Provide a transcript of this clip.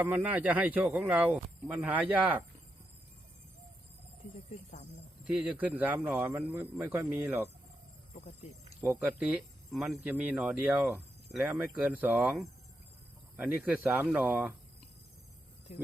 มันน่าจะให้โชคของเรา มันหายาก ที่จะขึ้นสามหน่อ ที่จะขึ้นสามหน่อมันไม่ค่อยมีหรอก ปกติ ปกติมันจะมีหน่อเดียว แล้วไม่เกินสอง อันนี้คือสามหน่อ